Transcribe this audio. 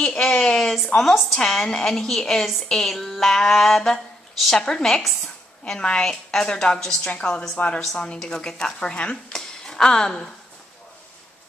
He is almost 10, and he is a lab shepherd mix. And my other dog just drank all of his water, so I'll need to go get that for him.